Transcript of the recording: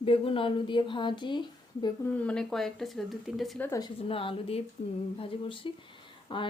বেগুন আলু দিয়ে ভাজি। বেগুন মানে কয়েকটা ছিল, দু তিনটে ছিল, তো সেজন্য আলু দিয়ে ভাজি করছি। আর